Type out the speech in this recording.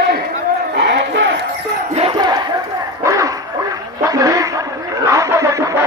8 48.